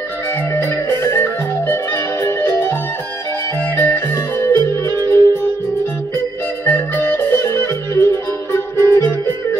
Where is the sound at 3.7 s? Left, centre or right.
Left.